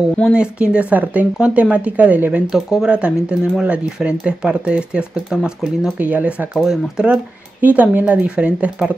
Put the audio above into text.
Una skin de sartén con temática del evento Cobra. También tenemos las diferentes partes de este aspecto masculino que ya les acabo de mostrar, y también las diferentes partes.